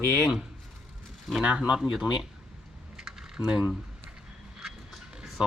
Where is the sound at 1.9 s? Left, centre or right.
Centre.